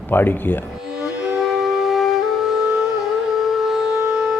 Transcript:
പാടിക്കുക.